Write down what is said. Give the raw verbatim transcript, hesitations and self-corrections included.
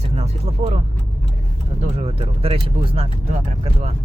Сигнал світлофору. Продовжувати рух. До речі, був знак два крапка два.